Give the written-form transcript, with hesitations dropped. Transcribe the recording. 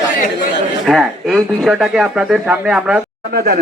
হ্যাঁ, এই বিষয়টাকে আপনাদের সামনে আমরা জানেন।